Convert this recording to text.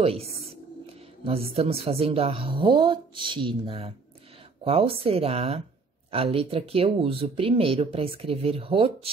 2. Nós estamos fazendo a rotina. Qual será a letra que eu uso primeiro para escrever rotina?